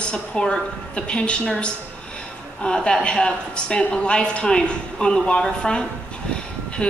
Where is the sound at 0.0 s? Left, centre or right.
Centre.